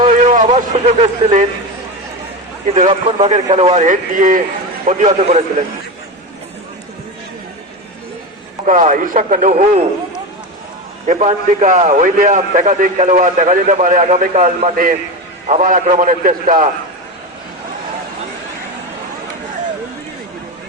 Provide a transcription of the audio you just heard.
আবার সুযোগ এসেছিলেন, কিন্তু রক্ষণ ভাগের খেলোয়াড় হেড দিয়ে প্রতিহত করেছিলেন। ইশাক নুহু, দীপান্বিকা, উইলিয়াম, একাধিক খেলোয়াড় দেখা যেতে পারে আগামীকাল মাঠে। আবার আক্রমণের চেষ্টা।